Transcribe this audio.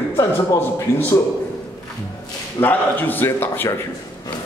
战车炮是平射，来了就直接打下去。